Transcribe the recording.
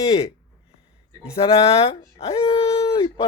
이사랑, 아유, 이뻐.